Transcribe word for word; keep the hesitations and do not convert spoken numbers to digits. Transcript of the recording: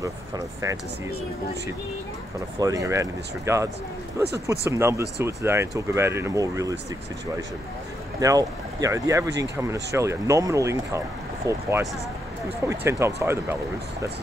Of kind of fantasies and bullshit kind of floating around in this regards. But let's just put some numbers to it today and talk about it in a more realistic situation. Now, you know, the average income in Australia, nominal income before crisis, it was probably ten times higher than Belarus. That's